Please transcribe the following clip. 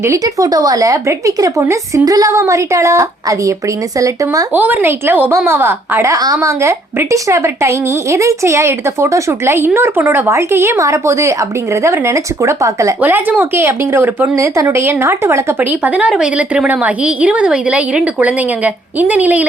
Deleted போட்டோவால bread விக்கிற பொண்ணு சிண்ட்ரலாவா மாறிட்டாளா? அது எப்படின்னு சொல்லட்டுமா? ஓவர் நைட்ல ஒபாமாவா? அட ஆமாங்க, British rapper tiny எதேச்சையா எடுத்த போட்டோ ஷூட்ல இன்னொரு பொண்ணோட வாழ்க்கையே மாறப்போகுது அப்படிங்கறத அவர் நினைச்சு கூட பார்க்கல. ஒலாஜுமோகே அப்படிங்கிற ஒரு பொண்ணு தன்னுடைய நாட்டு வழக்கப்படி 16 வயதுல திருமணமாகி 20 வயதுல 2 குழந்தைங்க. இந்த நிலையில